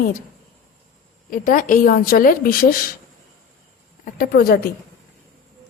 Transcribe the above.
এটা এই অঞ্চলের বিশেষ একটা প্রজাতি।